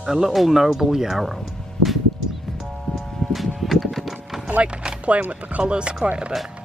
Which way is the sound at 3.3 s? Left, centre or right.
Centre.